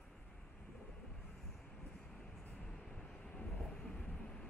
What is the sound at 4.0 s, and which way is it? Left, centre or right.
Vehicle, left.